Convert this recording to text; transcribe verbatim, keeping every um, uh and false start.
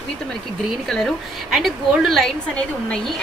With మనకి green colour and gold lines అనేది ఉన్నాయి.